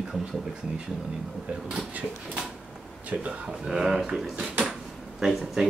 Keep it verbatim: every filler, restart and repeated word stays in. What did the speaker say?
Comes for vaccination only. Okay, I have to check check the heart. Ah, I see, I see. Thanks, thank.